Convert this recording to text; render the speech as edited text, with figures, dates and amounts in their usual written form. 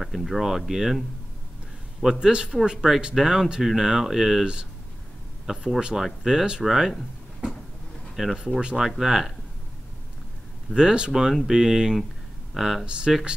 I can draw again. What this force breaks down to now is a force like this, right? And a force like that. This one being 6